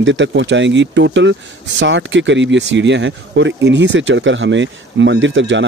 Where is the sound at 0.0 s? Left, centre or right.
Right.